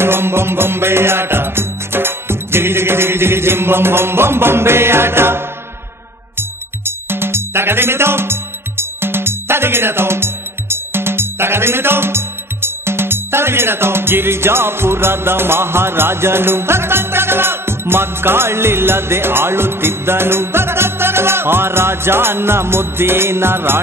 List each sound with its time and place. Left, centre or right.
0.0 s music: right